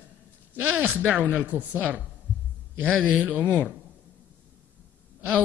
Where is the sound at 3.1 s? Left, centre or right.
Right.